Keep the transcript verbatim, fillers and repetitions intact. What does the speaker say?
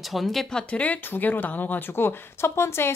전개 파트를 두 개로 나눠가지고 첫 번째.